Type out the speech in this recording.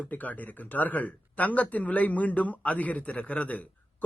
சுட்டிக்காட்டியிருக்கின்றார்கள். தங்கத்தின் விலை மீண்டும் அதிகரித்திருக்கிறது.